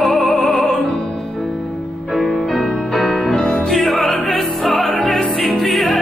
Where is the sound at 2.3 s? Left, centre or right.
Centre.